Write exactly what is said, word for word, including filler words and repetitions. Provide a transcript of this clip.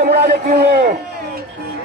मुड़ा देखी हुए।